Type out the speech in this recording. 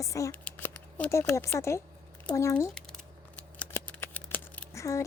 5대구 엽서들, 원영이, 가을이.